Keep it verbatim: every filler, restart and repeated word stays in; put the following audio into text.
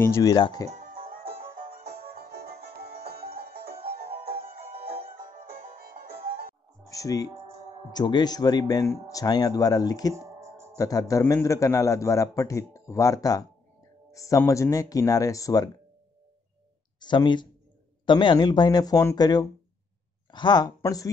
ભીંજવી રાખે. શ્રી જોગેશ્વરીબેન છાયા દ્વારા લિખિત તથા ધર્મેન્દ્ર કનાલા દ્વારા પઠિત વાર્તા સમજને કિનારે સ્વર્ગ. સમીર, તમે અનિલભાઈને ફોન કર્યો? હા, પણ સ્વિચ.